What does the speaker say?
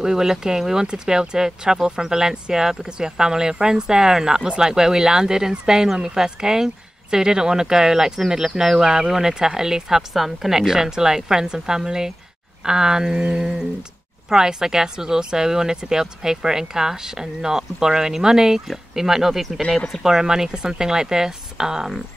We were looking, we wanted to be able to travel from Valencia because we have family and friends there, and that was like where we landed in Spain when we first came. So we didn't want to go like to the middle of nowhere. We wanted to at least have some connection to like friends and family. And price, I guess, was also, we wanted to be able to pay for it in cash and not borrow any money. We might not have even been able to borrow money for something like this.